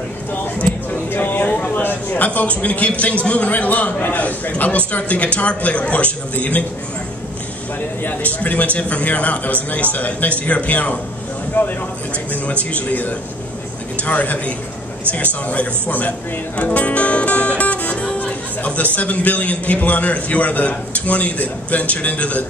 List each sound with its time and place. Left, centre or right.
1.1 s a sound: left
2.6 s speech: left
8.0 s a man's voice: left
12.7 s a man's voice: left